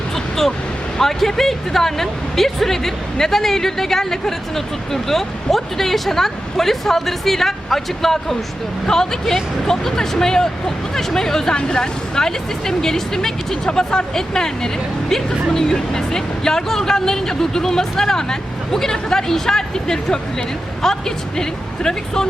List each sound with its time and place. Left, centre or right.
0.9 s speech: centre